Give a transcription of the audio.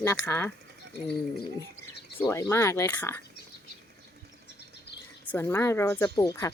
นะคะ สวยมากเลยค่ะ ส่วนมากเราจะปลูกผัก